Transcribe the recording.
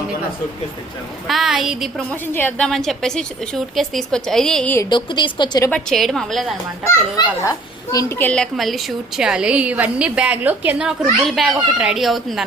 Suit case తెచ్చాము. ఇది promotion చేద్దామని చెప్పేసి షూట్ కేసు తీసుకొచ్చా. ఇది ఈ డొక్కు తీసుకొచ్చారు, బట్ చేయడం అవ్వలేదు అనమాట పిల్లల వల్ల. ఇంటికి వెళ్ళాక మళ్ళీ షూట్ చేయాలి. ఇవన్నీ బ్యాగ్లు కింద ఒక రుబ్బుల బ్యాగ్ ఒకటి రెడీ అవుతుంది.